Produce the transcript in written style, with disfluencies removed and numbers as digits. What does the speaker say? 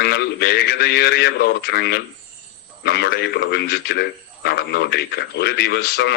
വേഗതയേറിയ പ്രവർത്തനങ്ങൾ നമ്മുടെ ഈ പ്രപഞ്ചത്തിൽ നടന്നുകൊണ്ടിരിക്കുകയാണ്. ഒരു ദിവസം.